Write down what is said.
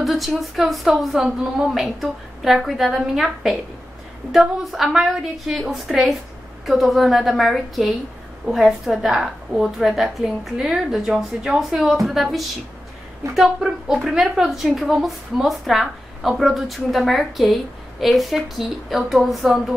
Produtinhos que eu estou usando no momento pra cuidar da minha pele. Então vamos, a maioria aqui, os três que eu tô usando é da Mary Kay, o resto é da, o outro é da Clean Clear, da Johnson Johnson, e o outro é da Vichy. Então, o primeiro produtinho que eu vou mostrar é um produtinho da Mary Kay. Esse aqui, eu tô usando.